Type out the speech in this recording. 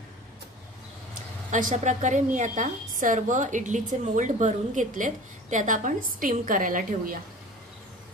अशा प्रकारे मी आता सर्व इडलीचे मोल्ड भरून घेतलेत, ते आता आपण स्टीम करायला ठेवूया.